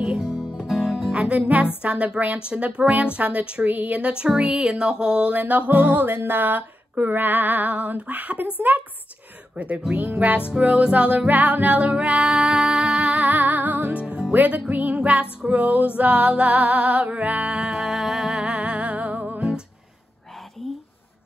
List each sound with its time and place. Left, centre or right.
0.0 s music: centre
1.1 s music: right
5.3 s music: right
9.9 s music: right; by 13.1 s centre
13.1 s music: right
14.0 s music: centre
14.3 s music: right
17.6 s music: centre
18.4 s music: centre
18.7 s music: right